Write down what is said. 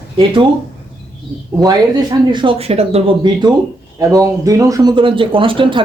A2, Y এর যে সাংখ্যিক সহগ সেটা ধরবো B2, এবং 2 নং সমীকরণের যে কনস্ট্যান্ট।